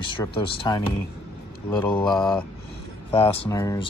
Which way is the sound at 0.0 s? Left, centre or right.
Centre.